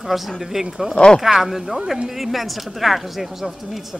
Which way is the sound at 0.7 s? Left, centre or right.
Right.